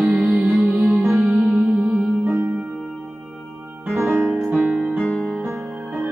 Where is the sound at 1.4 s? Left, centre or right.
Centre.